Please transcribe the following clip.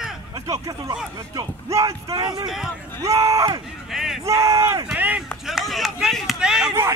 Let's go, get the rock. Let's go. Run, Stanley! Run! Run! Stand! Stand! Right.